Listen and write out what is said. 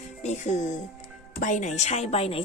นี่คือใบไหนใช่ใบไหน